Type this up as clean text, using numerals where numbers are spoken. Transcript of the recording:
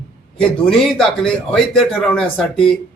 हे दोन्ही दाखले अवैध ठरवण्यासाठी.